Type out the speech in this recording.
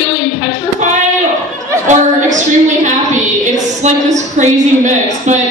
Feeling petrified or extremely happy. It's like this crazy mix, but.